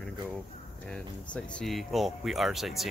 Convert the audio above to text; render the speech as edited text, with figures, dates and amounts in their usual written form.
We're gonna go and sightsee. Well, we are sightseeing.